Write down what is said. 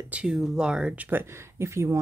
Too large, but if you want.